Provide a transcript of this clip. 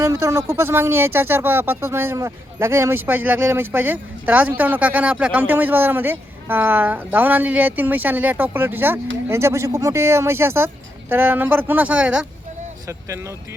मित्रांनो, खूपच मागणी आहे, चार चार पाच पाच महिने लागलेल्या म्हशी पाहिजे, लागलेल्या म्हशी पाहिजे. तर आज मित्रांनो, काकांना आपल्या कामठे म्हैस बाजारामध्ये धावून आणलेली आहे, तीन म्हशी आणलेल्या आहे टॉप क्वालिटीच्या. यांच्यापाशी खूप मोठे म्हशी असतात. तर नंबर पुन्हा सांगा एकदा. 97 3.